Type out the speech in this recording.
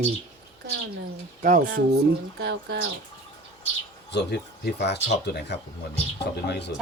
91 90 99 ส่วนพี่ฟ้าชอบตัวไหนครับผมวันนี้ชอบตัวมากที่สุด